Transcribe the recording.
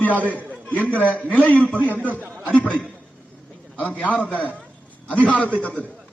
முடியாது என்கிற நிலை இருப்பது எந்த அடிப்படை? அதற்கு யார் அந்த அதிகாரத்தை தந்தது?